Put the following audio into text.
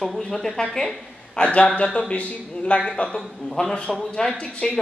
সবুজ হতে থাকে, আর যার যত বেশি লাগে তত ঘন সবুজ হয়, ঠিক সেই।